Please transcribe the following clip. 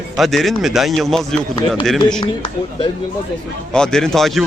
Ha, Derin mi? Den Yılmaz diye okudum ben. Derinmiş. Ben Yılmaz nasıl? Ha, Derin takip.